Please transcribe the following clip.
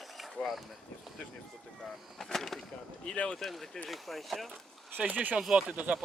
Ładne, też niespotykane. Spotykane. Ile o ten zakrężek pańścia? 60 zł do zapłaty.